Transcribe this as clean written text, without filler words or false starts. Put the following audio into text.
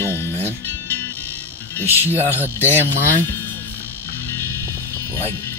Doing, man? Is she out her damn mind? Like,